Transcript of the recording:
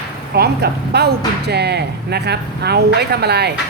พร้อมกับเบ้ากุญแจนะครับ เอาไว้ทำอะไร